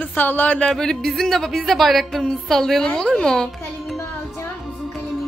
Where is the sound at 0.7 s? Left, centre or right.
Centre.